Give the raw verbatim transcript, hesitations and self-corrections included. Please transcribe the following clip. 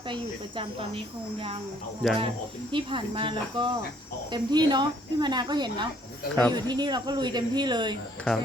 ไปอยู่ประจำตอนนี้คงยัง ยัง ที่ผ่านมาเราก็เต็มที่เนาะพี่มานาก็เห็นเนาะ ครับ อยู่ที่นี่เราก็ลุยเต็มที่เลย ครับ